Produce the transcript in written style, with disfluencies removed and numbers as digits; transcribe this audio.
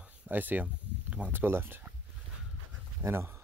I see him. Come on, let's go left. I know.